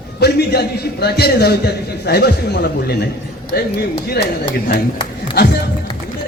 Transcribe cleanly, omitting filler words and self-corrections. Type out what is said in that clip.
पण मी ज्या दिवशी प्राचार्य झालो त्या दिवशी साहेबाशी मला बोलले नाही, साहेब मी उशीर आहे ना टाइम असं.